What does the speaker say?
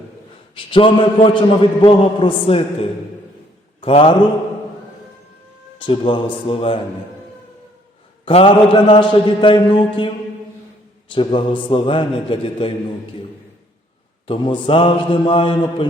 Що ми хочемо від Бога просити? Кару чи благословення? Кару для наших дітей внуків чи благословення для дітей внуків? Тому завжди маємо.